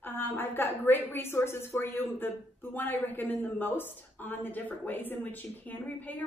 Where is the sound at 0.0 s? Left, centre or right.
Left.